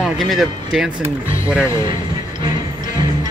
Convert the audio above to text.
On, give me the dancing whatever.